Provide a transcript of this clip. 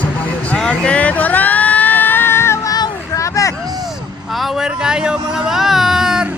Okay, tora! Wow, grabe! Power kayo mga bar!